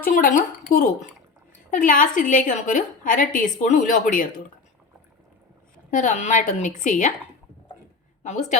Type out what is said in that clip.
കുറച്ചും കൂടെ അങ്ങ് കുറുവും. എന്നിട്ട് ലാസ്റ്റ് ഇതിലേക്ക് നമുക്കൊരു 1/2 ടീസ്പൂൺ ഉലുവപ്പൊടി ചേർത്ത് കൊടുക്കാം. എന്നിട്ട് നന്നായിട്ടൊന്ന് മിക്സ് ചെയ്യാം. നമുക്ക് സ്റ്റൗ